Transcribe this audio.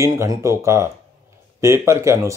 3 घंटों का पेपर के अनुसार।